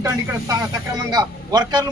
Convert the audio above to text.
ఇక్కడ సక్రమంగా వర్కర్లు.